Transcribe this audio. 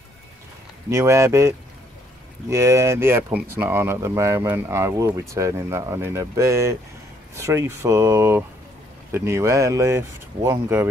New airbit. Yeah, the air pump's not on at the moment. I will be turning that on in a bit. 3 for the new airlift, 1 going